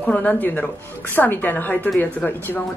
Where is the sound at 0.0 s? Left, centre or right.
Centre.